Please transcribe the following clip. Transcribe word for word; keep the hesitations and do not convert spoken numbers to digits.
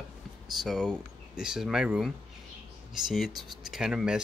So this is my room. You see it's kind of messy.